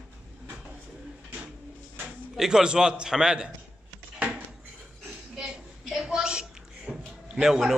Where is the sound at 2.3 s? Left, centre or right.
Centre.